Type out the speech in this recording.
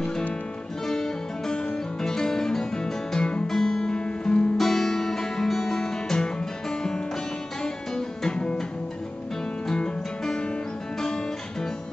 (no speech)